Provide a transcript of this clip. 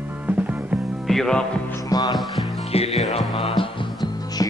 Bir avuç mark gelir ama.